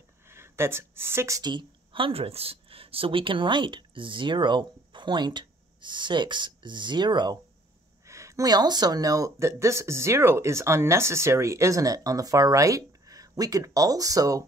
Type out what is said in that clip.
That's 60 hundredths. So we can write 0.60. We also know that this 0 is unnecessary, isn't it, on the far right? We could also